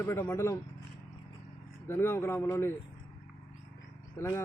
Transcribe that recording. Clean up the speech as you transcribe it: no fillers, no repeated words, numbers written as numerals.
మండలం జనగామ గ్రామంలోని తెలంగాణ.